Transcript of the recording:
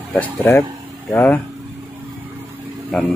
Test drive ya. Dan